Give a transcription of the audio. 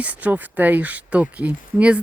Mistrzów tej sztuki. Nie.